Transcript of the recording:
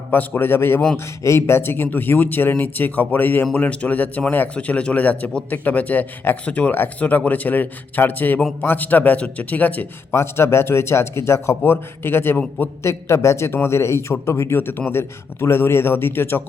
Pass করে যাবে। এবং এই ব্যাচে কিন্তু হিউজ ছেলে নিচ্ছে খবর। এই অ্যাম্বুলেন্স চলে যাচ্ছে মানে 100 ছেলে চলে যাচ্ছে, প্রত্যেকটা ব্যাচে 100টা করে ছেলে ছাড়ছে এবং 5টা ব্যাচ হচ্ছে, ঠিক আছে, 5টা ব্যাচ হয়েছে আজকে যা খবর, ঠিক আছে। এবং প্রত্যেকটা ব্যাচে তোমাদের এই ছোট্ট ভিডিওতে তোমাদের তুলে ধরিয়ে দেখো দ্বিতীয় চক্র।